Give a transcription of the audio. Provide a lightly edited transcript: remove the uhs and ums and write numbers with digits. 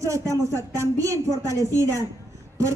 Estamos también fortalecidas.